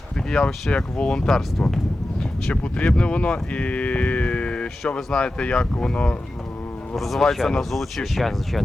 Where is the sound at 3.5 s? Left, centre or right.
Left.